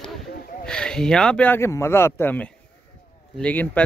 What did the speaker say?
यहाँ पे आके मज़ा आता है हमें, लेकिन पहले।